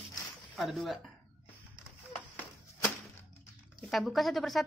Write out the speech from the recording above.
Ada dua. Kita buka satu persatu.